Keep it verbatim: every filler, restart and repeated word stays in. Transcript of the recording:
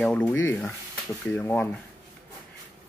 Leo núi thì cực kỳ là ngon.